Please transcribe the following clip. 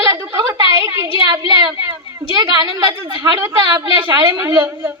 मला दुःख होत आहे की जे एक आनंदाचं झाड होतं आपल्या शाळेमधलं.